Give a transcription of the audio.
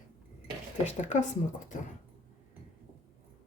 Це ж така смакота.